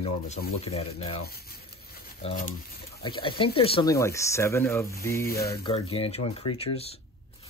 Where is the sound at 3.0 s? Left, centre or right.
Centre.